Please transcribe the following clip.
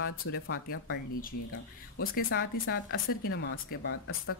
बाद सूरह फातिहा पढ़ लीजिएगा। उसके साथ ही साथ असर की नमाज के बाद।